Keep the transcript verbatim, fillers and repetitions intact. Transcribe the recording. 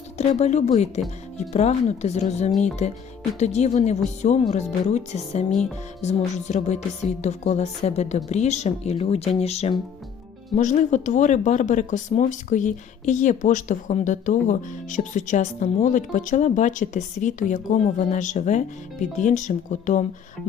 Треба любити і прагнути зрозуміти, і тоді вони в усьому розберуться самі, зможуть зробити світ довкола себе добрішим і людянішим. Можливо, твори Барбари Космовської і є поштовхом до того, щоб сучасна молодь почала бачити світ, у якому вона живе, під іншим кутом.